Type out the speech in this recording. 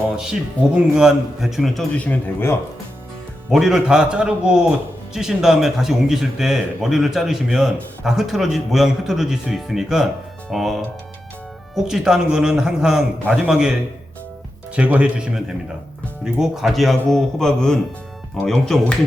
15분간 배추는 쪄주시면 되고요. 머리를 다 자르고 찌신 다음에 다시 옮기실 때 머리를 자르시면 다 모양이 흐트러질 수 있으니까 꼭지 따는 거는 항상 마지막에 제거해 주시면 됩니다. 그리고 가지하고 호박은 0.5cm.